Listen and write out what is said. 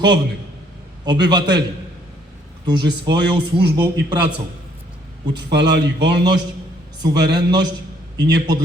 Duchownych, obywateli, którzy swoją służbą i pracą utrwalali wolność, suwerenność i niepodległość.